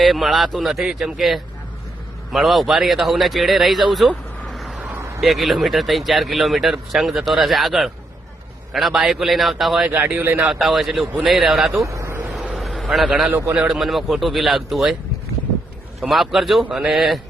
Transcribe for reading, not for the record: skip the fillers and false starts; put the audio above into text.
મળાતું નથી, જેમ કે મળવા ઉભા રહીએ તો હું ચેડે રહી જાઉં છું. 2 kilometre, 3-4 kilometre સંઘ જતો રહેશે આગળ. ઘણા બાઇકો લઈને આવતા હોય, ગાડીઓ લઈને આવતા હોય છે, એટલે ઊભું નહીં રહેવરાતું. પણ ઘણા લોકોને વળી મનમાં ખોટું બી લાગતું હોય તો માફ કરજો. અને